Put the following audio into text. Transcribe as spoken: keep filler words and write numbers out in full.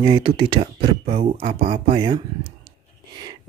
Itu tidak berbau apa-apa ya.